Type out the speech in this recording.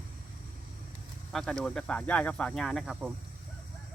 ผักกระโดนไปฝากย่ายกับฝากงานนะครับผม